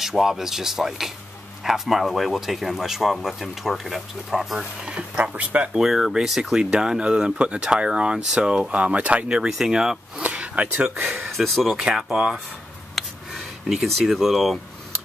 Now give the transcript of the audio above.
Schwab is just like half mile away. We'll take it in Les Schwab and let them torque it up to the proper spec. We're basically done other than putting the tire on. So I tightened everything up. I took this little cap off, and you can see the little